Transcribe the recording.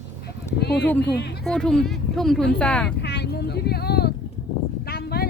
ผู้ทุ่มทุนสร้าง ถ่ายมุมที่พี่โอ้ ดำไว้